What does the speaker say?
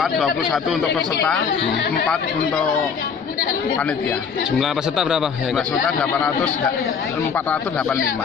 21 untuk peserta, 4 untuk panitia. Jumlah peserta berapa? Jumlah peserta 485.